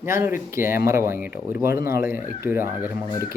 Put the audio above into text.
ഞാനൊരു ക്യാമറ വാങ്ങിട്ടോ. ഒരുപാട് നാളായിട്ടൊരു ആഗ്രഹമാണ് ഒരു.